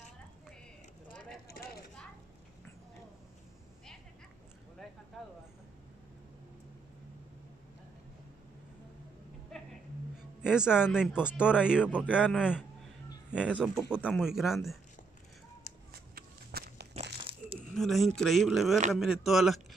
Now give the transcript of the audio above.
Esa anda impostora ahí, porque ya no es, son popotas muy grandes. Mira, es increíble verla, mire todas las.